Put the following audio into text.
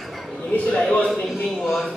Initially I was thinking was